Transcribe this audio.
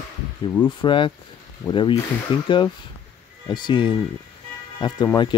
your roof rack, whatever you can think of. I've seen aftermarket